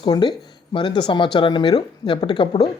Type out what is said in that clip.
మరింత సమాచారాన్ని మీరు ఎప్పటికప్పుడు.